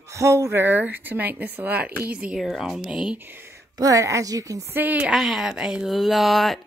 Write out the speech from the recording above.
holder to make this a lot easier on me. But as you can see, I have a lot